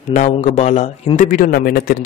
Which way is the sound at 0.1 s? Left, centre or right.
Left.